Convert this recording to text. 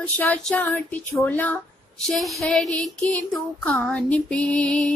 चाट छोला शहर की दुकान पे।